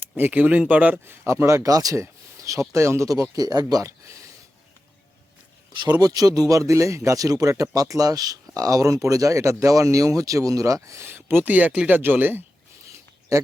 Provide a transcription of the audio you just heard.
এই kaolin powder আপনারা গাছে সপ্তাহে অন্ততপক্ষে একবার, সর্বোচ্চ দুবার দিলে গাছের উপর একটা পাতলা আবরণ পড়ে যায়। এটা দেওয়ার নিয়ম হচ্ছে বন্ধুরা, প্রতি 1 লিটার জলে 1